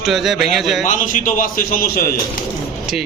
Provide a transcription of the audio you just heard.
হয়ে যায়, ভেঙে যায়। মানুষই তো বাঁচতে সমস্যা হয়ে যায়। ঠিক।